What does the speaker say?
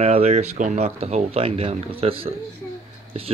Out of there, it's going to knock the whole thing down because it's.